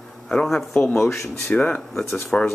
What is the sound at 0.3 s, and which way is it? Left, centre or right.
Speech, centre.